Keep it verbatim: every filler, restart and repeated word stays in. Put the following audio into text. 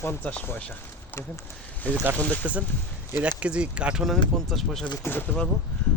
পঞ্চাশ পয়সা। দেখেন এই যে কার্টুন দেখতেছেন, এর এক কেজি কার্টুন আমি পঞ্চাশ পয়সা বিক্রি করতে পারবো।